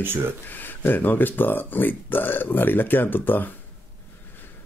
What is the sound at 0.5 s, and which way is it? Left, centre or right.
Speech, left.